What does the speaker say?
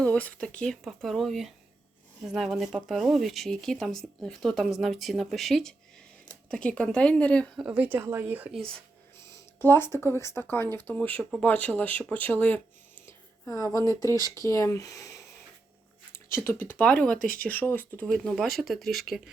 Ось в такі паперові, не знаю, вони паперові чи які там, хто там знавці, напишіть. Такі контейнери, витягла їх із пластикових стаканів, тому що побачила, що почали вони трішки чи то підпарюватись, чи що, ось тут видно, бачите, трішки.